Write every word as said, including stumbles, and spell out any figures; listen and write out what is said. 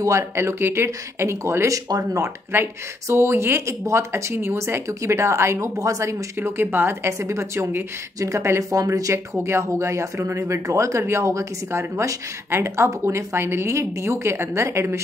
You are allocated any college or not, right? So ये एक बहुत अच्छी न्यूज़ है क्योंकि बेटा I know बहुत सारी मुश्किलों के बाद ऐसे भी बच्चे होंगे जिनका पहले फॉर्म रिजेक्ट हो गया होगा या फिर उन्होंने विड्रॉल कर लिया होगा किसी कारणवश, एंड अब उन्हें finally D U के अंदर एडमिशन।